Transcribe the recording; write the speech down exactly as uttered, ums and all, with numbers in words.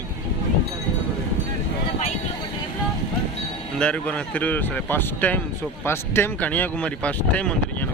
இந்த இருக்கு பாருங்க திருவள்ளுவர் சிலை. First time, so first time Kanyakumari first time வந்திருக்கேன்.